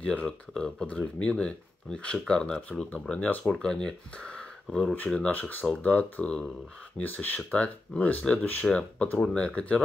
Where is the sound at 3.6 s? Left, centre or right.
Centre.